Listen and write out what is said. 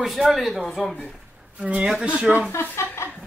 Вы сняли этого зомби? Нет еще.